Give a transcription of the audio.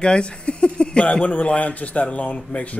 Guys. But I wouldn't rely on just that alone. Make sure.